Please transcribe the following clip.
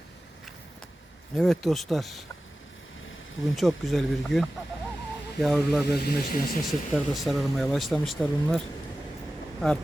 Evet dostlar. Bugün çok güzel bir gün. Yavrular biraz güneşlensin. Sırtları da sararmaya başlamışlar bunlar. Artık.